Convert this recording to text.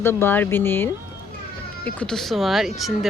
Burada Barbie'nin bir kutusu var. İçinde